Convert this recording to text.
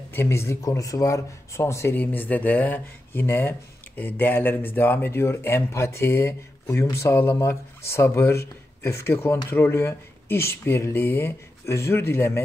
Temizlik konusu var. Son serimizde de yine değerlerimiz devam ediyor. Empati, uyum sağlamak, sabır, öfke kontrolü, işbirliği, özür dileme.